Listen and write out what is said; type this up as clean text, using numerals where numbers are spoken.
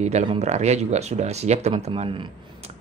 Dalam member area juga sudah siap teman-teman.